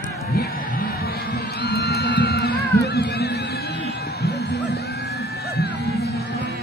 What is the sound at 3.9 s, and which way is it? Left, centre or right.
Music, left.